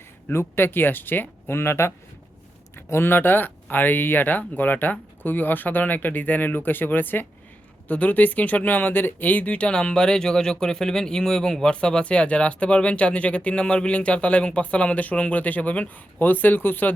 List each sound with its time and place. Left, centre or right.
0.3 s speech: left